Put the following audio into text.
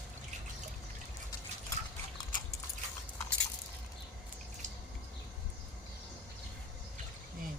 นี่